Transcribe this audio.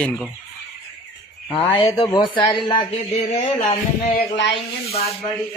इनको। हाँ, ये तो बहुत सारी लाके दे रहे हैं, लाने में एक लाएंगे, बात बड़ी।